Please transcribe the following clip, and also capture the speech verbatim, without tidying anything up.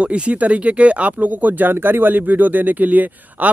इसी तरीके के आप लोगों को जानकारी वाली वीडियो देने के लिए आप।